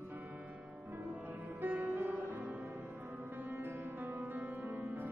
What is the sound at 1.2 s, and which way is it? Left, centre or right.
Music, right.